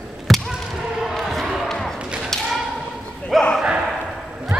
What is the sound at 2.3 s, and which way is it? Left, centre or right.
Thump, centre.